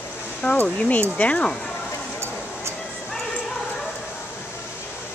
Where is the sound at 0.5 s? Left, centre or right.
Left.